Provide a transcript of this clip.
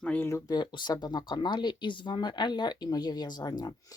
Мої любі, у себе на каналі, і з вами Еля і моє в'язання.